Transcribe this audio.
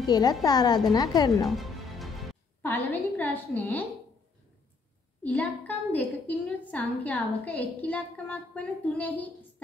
කියලත් ආරාධනා කරනවා. පළවෙනි ප්‍රශ්නේ, ඉලක්කම් දෙකකින් යුත් සංඛ්‍යාවක එක් ඉලක්කමක් වන තුනෙහි